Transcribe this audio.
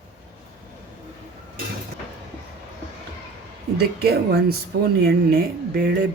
ಇದಕ್ಕೆ 1 ಸ್ಪೂನ್ ಎಣ್ಣೆ, ಬೇಳೆ.